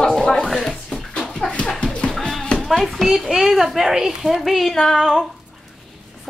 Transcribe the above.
My feet is very heavy now.